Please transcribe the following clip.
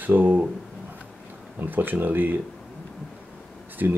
So unfortunately, still need